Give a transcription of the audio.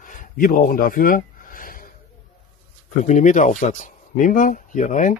Wir brauchen dafür 5 mm Aufsatz. Nehmen wir hier rein.